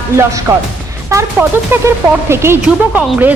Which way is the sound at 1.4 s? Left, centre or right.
Right.